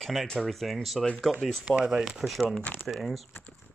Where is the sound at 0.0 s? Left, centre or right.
Centre.